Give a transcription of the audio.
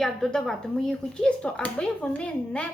Як додаватиму їх у тісто, аби вони не